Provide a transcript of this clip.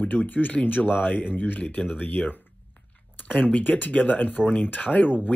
We do it usually in July and usually at the end of the year. And we get together, and for an entire week,